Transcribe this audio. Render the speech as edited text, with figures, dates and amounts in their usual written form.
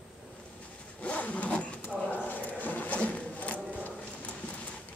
Oh, that's great. I.